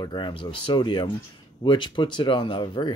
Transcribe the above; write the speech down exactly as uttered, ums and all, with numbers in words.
Milligrams of sodium, which puts it on the very